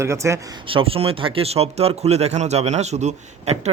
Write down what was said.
কাছে সবসময় থাকে, সব তো আর খুলে দেখানো যাবে না, শুধু একটা।